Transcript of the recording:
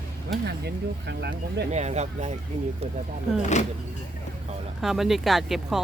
ว่าหันเห็นอยู่ข้างหลังผมด้วย แม่นครับได้ที่มีเปิดตาต้าน เขาละ ค่ะบรรยากาศเก็บของ